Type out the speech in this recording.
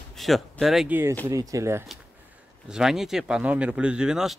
Все, дорогие зрители, звоните по номеру плюс 90.